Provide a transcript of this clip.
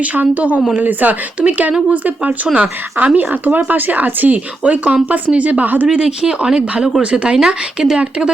শান্ত হও মোনালিসা, তুমি কেন বুঝতে পারছো না আমি তোমার পাশে আছি। ওই কম্পাস নিজে বাহাদুরি দেখিয়ে অনেক ভালো করেছে, তাই না? কিন্তু একটা কথা।